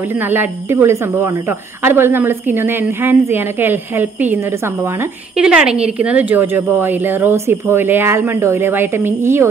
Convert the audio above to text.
നല്ല അടിപൊളി സംഭവമാണ് കേട്ടോ. അതുപോലെ നമ്മൾ സ്കിന്നൊന്ന് എൻഹാൻസ് ചെയ്യാനൊക്കെ ഹെൽപ്പ് ചെയ്യുന്ന ഒരു സംഭവമാണ്. ഇതിലടങ്ങിയിരിക്കുന്നത് jojoba oil, rosehip oil, almond oil, vitamin E.